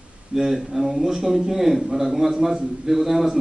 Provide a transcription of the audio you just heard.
で、申し込み期限、まだ5月末でございます。